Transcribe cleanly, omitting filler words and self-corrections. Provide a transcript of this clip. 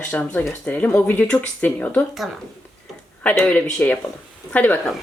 Arkadaşlarımıza gösterelim. O video çok isteniyordu. Tamam. Hadi öyle bir şey yapalım. Hadi bakalım.